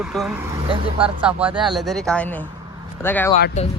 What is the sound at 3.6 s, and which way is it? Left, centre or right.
Speech, left.